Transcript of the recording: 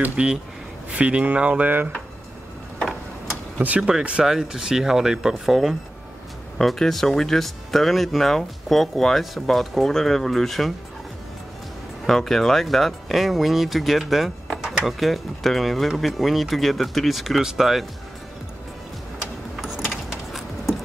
Be feeding now there. I'm super excited to see how they perform. Okay, so we just turn it now clockwise about quarter revolution. Okay, like that. And we need to get the, okay, turn it a little bit. We need to get the three screws tight.